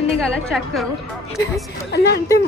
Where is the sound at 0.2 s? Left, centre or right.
Centre.